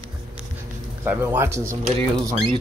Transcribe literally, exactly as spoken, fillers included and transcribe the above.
'Cause I've been watching some videos on YouTube.